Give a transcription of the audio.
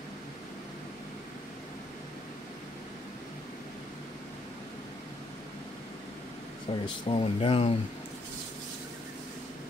It's like it's slowing down.